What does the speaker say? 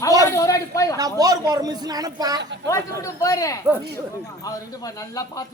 ஒரு வாட்டி போய் வா. நான் போர் போடுற மிஷின் அனுப்பா. போட்டு விட்டு போறேன். அவர் ரெண்டு நல்லா பார்த்து.